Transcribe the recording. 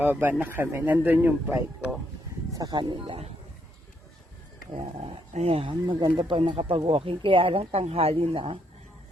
Baba na kami. Nandun yung bike ko sa kanila. Kaya, ayan, maganda pag nakapag-walking. Kaya lang tanghali na.